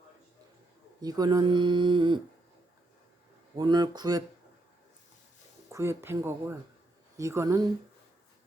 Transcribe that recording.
이거는 오늘 구에 팬 거고요. 이거는.